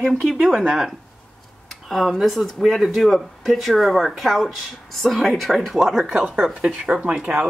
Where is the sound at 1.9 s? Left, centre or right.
Centre.